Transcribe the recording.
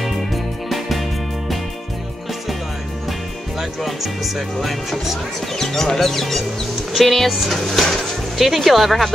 Crystal lime, light rum, triple sec, lime juice, and Sprite. All right, that's it. Genius. Do you think you'll ever have